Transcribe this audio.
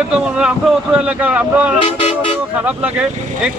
আমরা অত্র এলাকার, আমরা খারাপ লাগে।